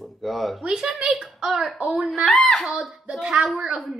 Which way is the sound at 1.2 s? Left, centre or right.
Centre.